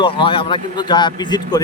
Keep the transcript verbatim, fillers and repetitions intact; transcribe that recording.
হয়, আমরা কিন্তু যা ভিজিট করি।